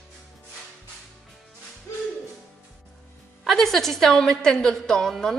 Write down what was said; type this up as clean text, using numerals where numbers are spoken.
Adesso ci stiamo mettendo il tonno.